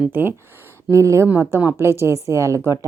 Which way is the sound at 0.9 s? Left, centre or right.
Right.